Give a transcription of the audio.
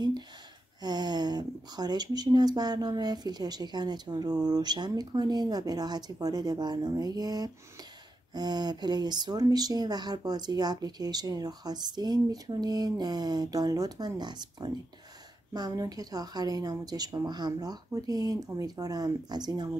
خارج می‌شین از برنامه، فیلتر شکنتون رو روشن می‌کنین و به راحتی وارد برنامه Play Store می‌شین و هر بازی یا اپلیکیشنی رو خواستین می‌تونین دانلود و نصب کنین. ممنون که تا آخر این آموزش با ما همراه بودین. امیدوارم از این آموزش.